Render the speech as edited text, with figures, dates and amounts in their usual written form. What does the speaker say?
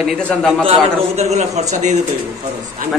নিতে চান দাম মাত্র 18। কবুতরগুলো খরচা দিয়ে দিতে হইব, খরচ।